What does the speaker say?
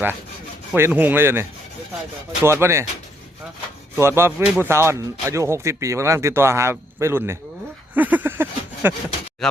นะไม่เห็นหุงเลยอยู่นี่ สวดปะเนี่ย สวดว่ามีผู้สาวอายุ60 ปีกำลังติดต่อหาวัยรุ่นนี่ ครับ